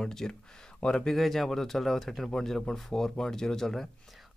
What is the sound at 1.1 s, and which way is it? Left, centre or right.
Speech, centre.